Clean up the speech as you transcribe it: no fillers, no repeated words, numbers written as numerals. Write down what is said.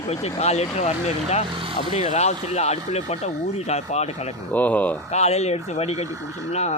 வச்சு 1/4 லிட்டர் வரல இருந்தால் அப்படியே ராத்திரியில் அடுப்பில் போட்டால் ஊறிட்டு பாடு கிடக்கும். ஓஹோ. காலையில் எடுத்து வடிகட்டி குடிச்சோம்னா.